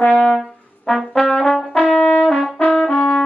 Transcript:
(no speech)